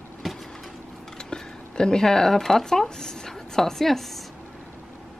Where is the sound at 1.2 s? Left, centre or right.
Centre.